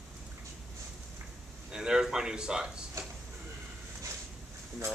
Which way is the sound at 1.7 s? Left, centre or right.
Centre.